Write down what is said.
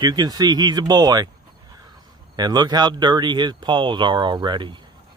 You can see he's a boy. And look how dirty his paws are already.